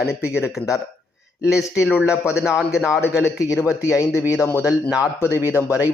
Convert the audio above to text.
அனுப்பியிருக்கின்றார். லிஸ்டில் உள்ள 14 நாடுகளுக்கு 25% முதல் 40% வரை.